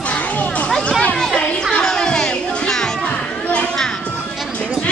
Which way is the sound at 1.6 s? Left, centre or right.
Centre.